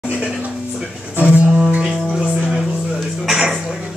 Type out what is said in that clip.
Echt gut aussehen, der Russe, der ist.